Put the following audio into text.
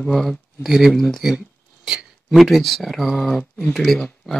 धेरैभन्दा धेरै mid range र entry level.